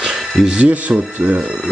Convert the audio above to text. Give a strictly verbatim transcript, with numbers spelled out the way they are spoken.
И здесь вот